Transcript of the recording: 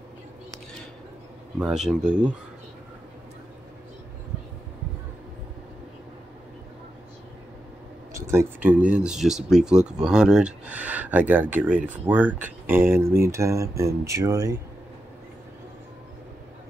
Majin Buu. So thank you for tuning in. This is just a brief look of 100. I got to get ready for work, and in the meantime, enjoy.